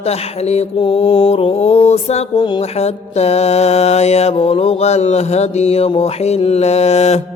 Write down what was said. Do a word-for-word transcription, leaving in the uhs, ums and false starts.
تحلقوا رؤوسكم حتى يبلغ الهدي محله.